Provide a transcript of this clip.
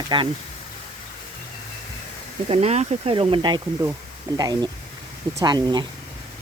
กัน นี่ก็น่าค่อยๆลงบันไดคุณดูบันไดเนี่ย มันชันไง